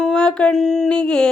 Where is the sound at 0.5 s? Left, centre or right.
Centre.